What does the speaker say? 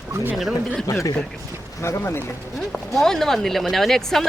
ഞങ്ങളുടെ വണ്ടി തന്നെ അവിടെ കിടക്കണം. മകൻ വന്നില്ലേ? മോൻ ഇന്ന് വന്നില്ല മോനെ, അവന് എക്സാം.